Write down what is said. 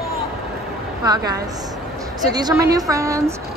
Wow, guys. So these are my new friends.